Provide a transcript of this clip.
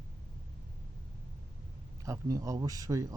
আপনি অবশ্যই।